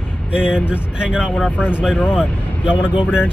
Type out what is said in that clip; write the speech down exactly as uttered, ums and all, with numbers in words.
and just hanging out with our friends later on. Y'all wanna go over there and